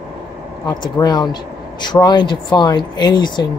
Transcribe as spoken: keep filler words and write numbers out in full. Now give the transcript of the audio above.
off the ground, trying to find anything.